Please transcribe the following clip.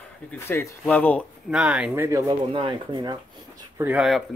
You could say it's level 9, maybe a level 9 clean out. It's pretty high up.